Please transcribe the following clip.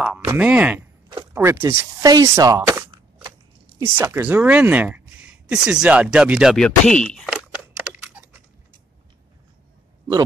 Oh man, I ripped his face off. These suckers are in there. This is WWP. Little